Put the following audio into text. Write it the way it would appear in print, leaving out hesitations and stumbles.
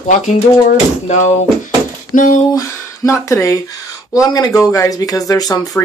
Locking door. No. No, not today. Well, I'm gonna go, guys, because there's some free